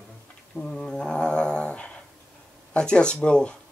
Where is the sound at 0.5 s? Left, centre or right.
Centre.